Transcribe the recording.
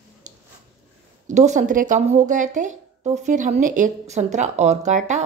2 संतरे कम हो गए थे तो फिर हमने एक संतरा और काटा।